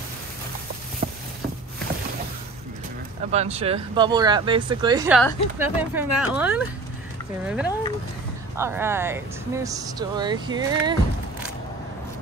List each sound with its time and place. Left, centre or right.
3.3 s speech: right